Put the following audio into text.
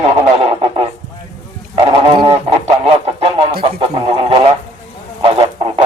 निवडून आले होते ते आणि म्हणून खूप चांगला सज्जन माणूस आमच्यातून निघून गेला. माझ्या तुमच्या.